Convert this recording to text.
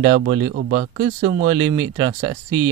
Anda boleh ubah ke semua limit transaksi.